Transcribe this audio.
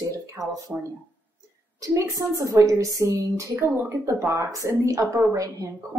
State of California. To make sense of what you're seeing, take a look at the box in the upper right-hand corner.